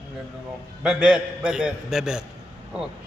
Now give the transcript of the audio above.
Não lembro o nome. Bebeto, Bebeto. Bebeto. Pronto.